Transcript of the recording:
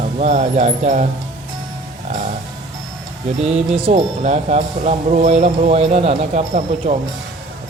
ว่าอยากจะ อยู่ดีมีสุขนะครับร่ำรวยร่ำรวยนั่นนะครับท่านผู้ชม